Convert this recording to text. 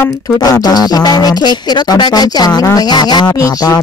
도대체 씨발 왜 계획대로 돌아가지 않는 거야? 이.